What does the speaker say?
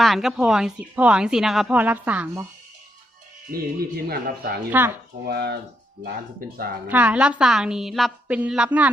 บ้านกับพ่อจั่งซี้พ่อจั่งซี้นะคะพ่อรับสร้างบ่ มีทีมงานรับสร้างอยู่ ค่ะ ครับ เพราะว่าร้านผมเป็นสร้างนะ ค่ะ รับสร้างนี่รับเป็นรับงาน